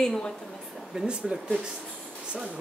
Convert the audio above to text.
הבינו את המסר. بالنسبة لل text.